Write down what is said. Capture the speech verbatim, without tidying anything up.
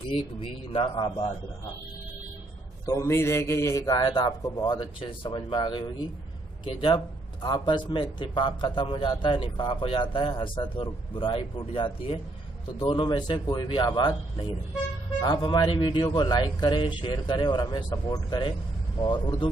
एक भी ना आबाद रहा। तो उम्मीद है कि ये हिकायत आपको बहुत अच्छे से समझ में आ गई होगी कि जब आपस में इत्तेफाक ख़त्म हो जाता है, निफाक हो जाता है, हसद और बुराई फूट जाती है, तो दोनों में से कोई भी आबाद नहीं रहता। आप हमारी वीडियो को लाइक करें, शेयर करें और हमें सपोर्ट करें और उर्दू।